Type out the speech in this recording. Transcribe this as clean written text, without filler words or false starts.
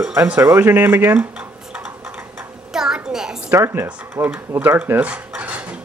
I'm sorry, what was your name again? Darkness. Darkness. Well, Darkness.